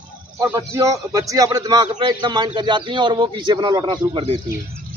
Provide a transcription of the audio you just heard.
और बच्ची अपने दिमाग पे एकदम माइंड कर जाती हैं और वो पीछे अपना लौटना शुरू कर देती हैं।